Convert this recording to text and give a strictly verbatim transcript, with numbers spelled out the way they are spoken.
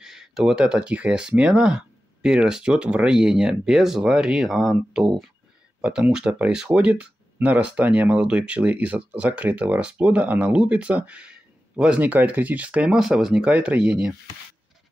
То вот эта тихая смена перерастет в роение без вариантов. Потому что происходит нарастание молодой пчелы из закрытого расплода, она лупится, возникает критическая масса, возникает роение.